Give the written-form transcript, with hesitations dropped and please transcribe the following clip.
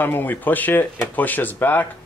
When we push it, it pushes back.